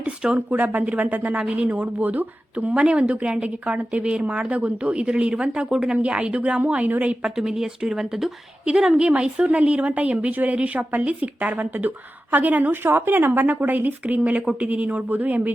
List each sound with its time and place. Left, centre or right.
0.3 s speech: right
2.7 s speech: right
7.2 s speech: centre; by 12.8 s right
12.8 s speech: right